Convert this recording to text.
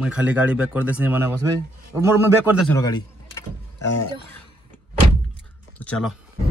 ମୁଇଁ ଖାଲି ଗାଡ଼ି ବ୍ୟାକ୍ କରିଦେସି, ମାନେ ବସବେ। ମୁଇଁ ବ୍ୟାକ୍ କରିଦେସି ଗାଡ଼ି। ତ ଚାଲ।